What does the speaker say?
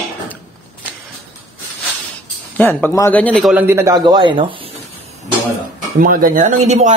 Yan, pag mga ganyan, ikaw lang din nagagawa eh, no? Yung ano? Yung mga ganyan. Anong hindi mo